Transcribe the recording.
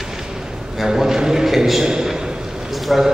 We have one communication. Mr. President.